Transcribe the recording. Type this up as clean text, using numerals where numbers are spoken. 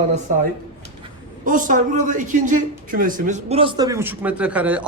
Alana sahip. Dostlar, burada ikinci kümesimiz. Burası da 1,5 metrekare.